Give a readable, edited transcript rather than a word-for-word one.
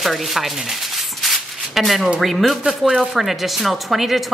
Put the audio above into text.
35 minutes. And then we'll remove the foil for an additional 20 to